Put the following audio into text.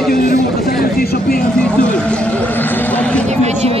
Gyönyörű volt az előzés a BMW-től.